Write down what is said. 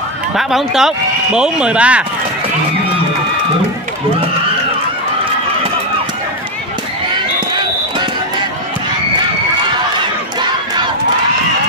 Phát bóng tốt, 4-13.